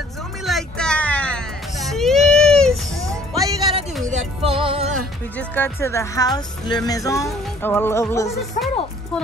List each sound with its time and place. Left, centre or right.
0.4 s music: centre
3.1 s music: centre
4.1 s music: right
5.4 s speech: centre